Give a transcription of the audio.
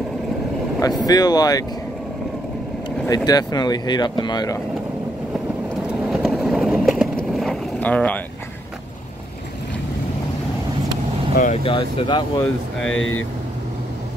I feel like they definitely heat up the motor. Alright guys, so that was a